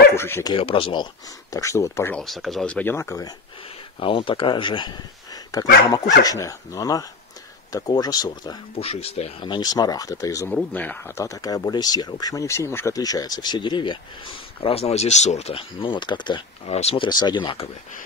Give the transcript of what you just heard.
Макушечник я ее прозвал. Так что вот, пожалуйста, казалось бы, одинаковые. А он такая же, как многомакушечная, но она такого же сорта, пушистая. Она не смарагд, это изумрудная, а та такая более серая. В общем, они все немножко отличаются. Все деревья разного здесь сорта. Ну вот как-то смотрятся одинаковые.